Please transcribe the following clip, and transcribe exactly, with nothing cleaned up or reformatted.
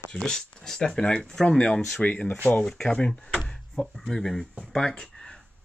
So just stepping out from the ensuite in the forward cabin, moving back.